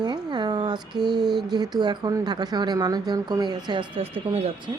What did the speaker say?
আজকে যেহেতু এখন ঢাকা শহরে মানুষজন কমে গেছে, আস্তে আস্তে কমে যাচ্ছে।